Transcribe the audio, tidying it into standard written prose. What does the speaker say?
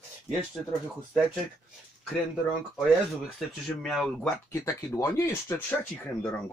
Jeszcze trochę chusteczek, krem do rąk. O Jezu, wy chcecie, żebym miał gładkie takie dłonie? Jeszcze trzeci krem do rąk.